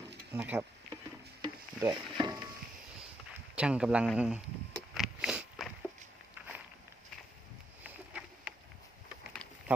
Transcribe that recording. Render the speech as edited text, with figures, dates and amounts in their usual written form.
นะครับ ด้วย ช่างกำลัง